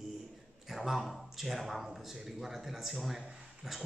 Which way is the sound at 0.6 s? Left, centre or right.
Centre.